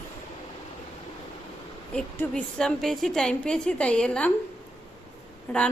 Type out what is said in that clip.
একটু বিশ্রাম পেয়েছি, টাইম পেয়েছি, তাই এলাম।